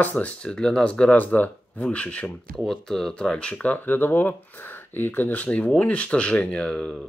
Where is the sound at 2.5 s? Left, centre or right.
Centre.